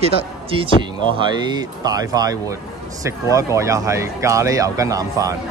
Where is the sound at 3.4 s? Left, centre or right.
Centre.